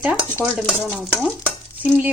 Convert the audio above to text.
Golden brown ஆகட்டும். சிம்லேயே.